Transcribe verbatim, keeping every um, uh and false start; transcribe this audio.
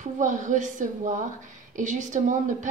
Pouvoir recevoir et justement ne pas